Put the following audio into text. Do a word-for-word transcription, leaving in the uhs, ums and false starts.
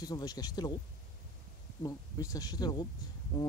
Ensuite, on va jusqu'à Châtellerault. Bon, oui, c'est à Châtellerault. On